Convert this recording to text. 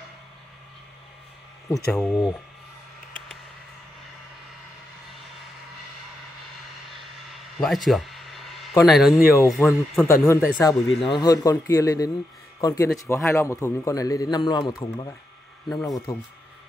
Ui trời ơi. Vãi chưởng. Con này nó nhiều phân tần hơn, tại sao? Bởi vì nó hơn con kia lên đến, con kia nó chỉ có 2 loa một thùng nhưng con này lên đến 5 loa một thùng bác ạ. 5 loa một thùng.